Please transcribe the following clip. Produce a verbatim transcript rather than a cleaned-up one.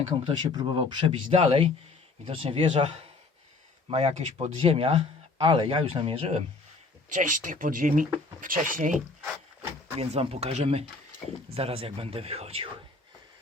Ręką ktoś się próbował przebić dalej. Widocznie wieża ma jakieś podziemia, ale ja już namierzyłem część tych podziemi wcześniej, więc wam pokażemy zaraz, jak będę wychodził.